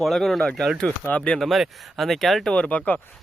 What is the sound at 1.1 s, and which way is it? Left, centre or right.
Speech, left.